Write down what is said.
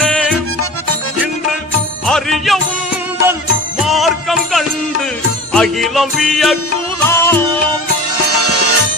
இன்று அரிய உந்தன் மார்க்கம் கண்டு அகிலம் வியக்குதாம்.